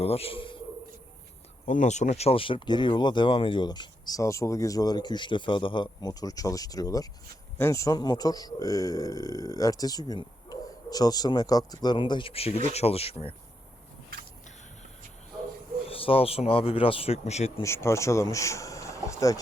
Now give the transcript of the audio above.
Ondan sonra çalıştırıp geri yola devam ediyorlar. Sağa sola geziyorlar, 2-3 defa daha motoru çalıştırıyorlar. En son motor ertesi gün çalıştırmaya kalktıklarında hiçbir şekilde çalışmıyor. Sağ olsun abi biraz sökmüş etmiş, parçalamış. Derken